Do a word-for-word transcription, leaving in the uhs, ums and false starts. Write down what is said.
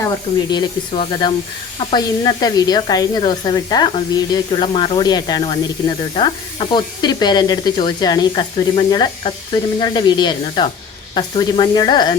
എല്ലാവർക്കും വീഡിയോയിലേക്ക് സ്വാഗതം. അപ്പോൾ ഇന്നത്തെ വീഡിയോ കഴിഞ്ഞ ദിവസം ഇട്ട വീഡിയോയ്ക്കുള്ള മറുപടിയായിട്ടാണ് വന്നിരിക്കുന്നത് കേട്ടോ. അപ്പോൾ ഒത്തിരി പേര് എന്റെ അടുത്ത് ചോദിച്ചതാണ് ഈ കസ്തൂരി മഞ്ഞൾ, കസ്തൂരി മഞ്ഞളുടെ വീഡിയോ ആയിരുന്നു കേട്ടോ. കസ്തൂരി മഞ്ഞൾ.